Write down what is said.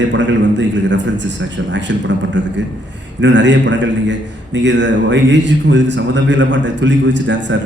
படங்கள் வந்து எங்களுக்கு references actual action படம் பண்ணுறதுக்கு. இன்னும் நிறைய படங்கள் நீங்கள் இந்த ஏஜுக்கும் இதுக்கு சம்மந்தமே இல்லாமல் துள்ளி குதிச்சு டான்ஸ்.